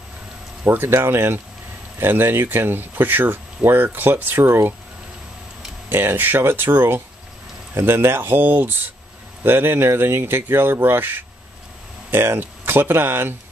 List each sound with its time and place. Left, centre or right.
0.7 s speech: right
5.9 s speech: right